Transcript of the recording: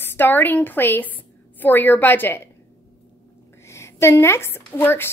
Starting place for your budget. The next worksheet.